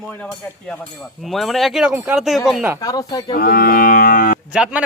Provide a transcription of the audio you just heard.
ময়না পাখি আর টিয়া পাখি বাচ্চা। মানে একই রকম, কারো থেকে কম না। কারো থেকে কম না। জাত মানে।